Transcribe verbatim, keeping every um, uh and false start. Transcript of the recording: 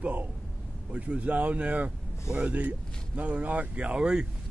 Which was down there where the Mellon Art Gallery.